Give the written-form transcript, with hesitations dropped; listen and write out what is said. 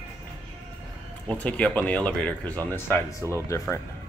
We'll take you up on the elevator because on this side it's a little different.